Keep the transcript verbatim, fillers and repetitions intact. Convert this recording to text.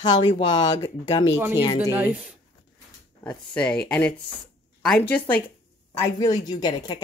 Hollywog gummy Wanna use the candy. knife. Let's see. And it's, I'm just like, I really do get a kick